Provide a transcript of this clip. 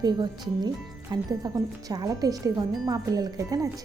వచ్చింది. అంతేకాకుండా చాలా టేస్టీగా ఉంది. మా పిల్లలకైతే నచ్చింది.